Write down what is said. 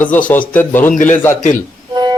अर्ज संस्थेत भरून दिले जातील.